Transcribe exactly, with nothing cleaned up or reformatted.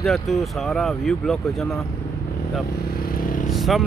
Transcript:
तो सारा view block हो जाना। सामने।